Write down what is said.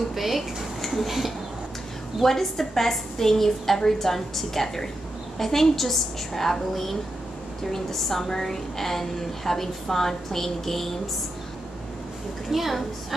Big. What is the best thing you've ever done together? I think just traveling during the summer and having fun, playing games. Yeah.